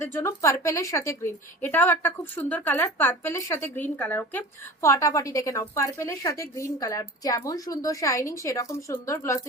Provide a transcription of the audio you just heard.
জন্য পার্পেলের সাথে গ্রিন, এটাও একটা খুব সুন্দর কালার, পার্পেলের সাথে গ্রিন কালার। ওকে, ফটাফটি দেখে নাও, পার্পেলের সাথে গ্রিন কালার, যেমন সুন্দর শাইনিং সেরকম সুন্দর গ্লসি।